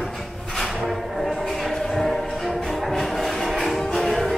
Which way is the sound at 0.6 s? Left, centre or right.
Centre.